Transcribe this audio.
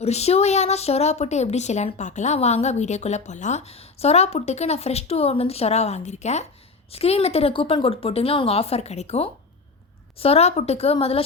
ஒரு சுவையான சொரா புட்டு எப்படி செய்யலான்னு பார்க்கலாம். வாங்க வீடியோக்குள்ளே போகலாம். சொரா புட்டுக்கு நான் ஃப்ரெஷ் டு ஹோம்லேருந்து சொரா வாங்கியிருக்கேன். ஸ்க்ரீனில் தெரிய கூப்பன் கோட் போட்டிங்கன்னா உங்களுக்கு ஆஃபர் கிடைக்கும். சொரா புட்டுக்கு முதல்ல.